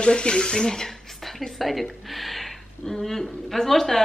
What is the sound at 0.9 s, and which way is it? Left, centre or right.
A woman's voice, centre.